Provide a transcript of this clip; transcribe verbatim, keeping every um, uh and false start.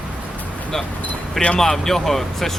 Да. Пряма в нього все, що.